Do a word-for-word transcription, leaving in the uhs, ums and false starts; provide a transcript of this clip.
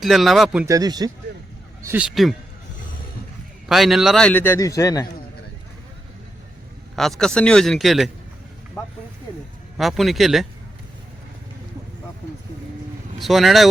घेतलेलं ना बापून त्या दिवशी सिस्टीम फायनलला राहिले त्या दिवशी आहे ना. आज कसं नियोजन केलंय? बापून केले. सोन्या.